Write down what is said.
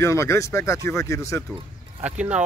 Uma grande expectativa aqui do setor. Aqui na